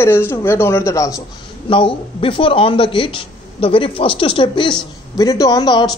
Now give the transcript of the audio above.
Erased, we have downloaded that also. Now before on the kit, the very first step is we need to on the hotspot.